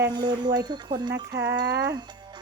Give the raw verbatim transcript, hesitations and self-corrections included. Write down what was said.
งรวยๆทุกคนนะคะ